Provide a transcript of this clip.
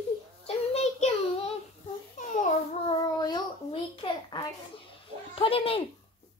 To make him more royal, we can actually put him in.